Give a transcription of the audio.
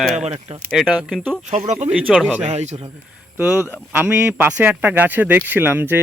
আবার একটা, এটা কিন্তু সব রকম ইঁচড় হবে। হ্যাঁ, ইঁচড় হবে। তো আমি পাশে একটা গাছে দেখছিলাম যে।